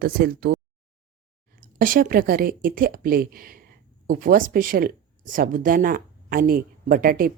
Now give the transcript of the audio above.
असेल तो. अशा प्रकारे इथे आपले उपवास स्पेशल साबुदाणा आणि बटाटे.